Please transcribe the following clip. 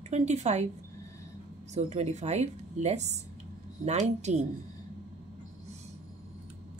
25. So 25 less 19.